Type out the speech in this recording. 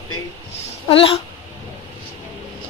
Ala.